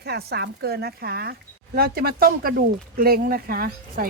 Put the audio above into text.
ค่ะสามเกลอนะคะ เราจะมาต้มกระดูกเล้งนะคะ ใส่